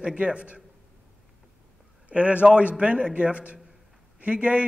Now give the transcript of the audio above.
A gift. It has always been a gift. He gave.